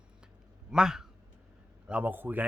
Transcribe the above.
มา เรามาคุยกัน